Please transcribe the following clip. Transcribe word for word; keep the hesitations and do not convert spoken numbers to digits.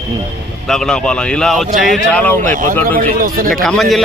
రఘునాథపాలెం ఇలా వచ్చాయి చాలా ఉన్నాయి పొద్దున్న నుంచి. అంటే ఖమ్మం జిల్లా.